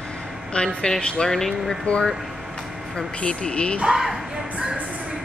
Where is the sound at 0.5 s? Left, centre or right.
Left.